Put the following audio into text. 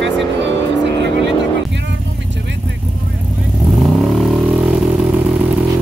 Casi no se tragó el litro cualquiera, armo mi chevete, ¿cómo ves?